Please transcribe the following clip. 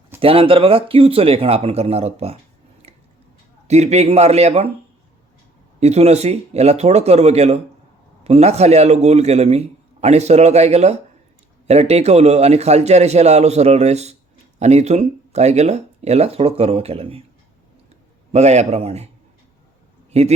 त्यानंतर बघा, क्यूचं लेखन आपण करणार आहोत. पहा, तिरपी एक मारली आपण इथून अशी, याला थोडं कर्व केलं, पुन्हा खाली आलो, गोल केलं मी आणि सरळ काय केलं, याला टेकवलं आणि खालच्या रेषेला आलो सरळ रेष आणि इथून काय केलं, याला थोडं कर्व केलं मी. बघा, याप्रमाणे ही.